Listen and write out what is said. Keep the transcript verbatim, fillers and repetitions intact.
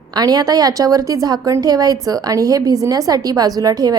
आणि आता याच्यावरती झाकण ठेवायचं आणि हे भिजण्यासाठी बाजूला ठेवायचं.